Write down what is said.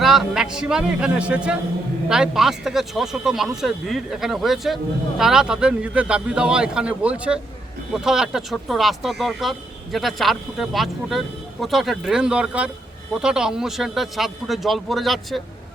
তারা ম্যাক্সিমামই এখানে এসেছে, প্রায় 500 থেকে 600 মানুষের ভিড় এখানে হয়েছে। তারা তাদের নিজেদের দাবি দেওয়া এখানে বলছে। কোথাও একটা ছোট্ট রাস্তা দরকার যেটা 4 ফুটে 5 ফুটের, কোথাও একটা ড্রেন দরকার, কোথাও একটা অঙ্গ সেন্টার 7 ফুটে জল পড়ে যাচ্ছে।